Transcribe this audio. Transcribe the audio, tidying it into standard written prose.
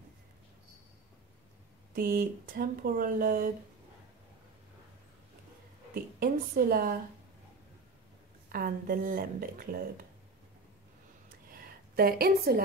the temporal lobe, the insula, and the limbic lobe. The insula